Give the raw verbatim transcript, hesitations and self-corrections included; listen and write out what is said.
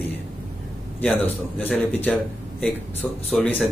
है। जी हाँ दोस्तों, जैसे ये पिक्चर एक सोलहवीं सदी।